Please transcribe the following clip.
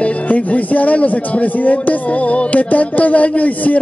Enjuiciar a los expresidentes que tanto daño hicieron.